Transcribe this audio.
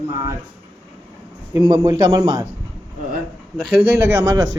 মার। এই মোবাইলটা আমার মার। কেনে জানি লাগে আমার আছে।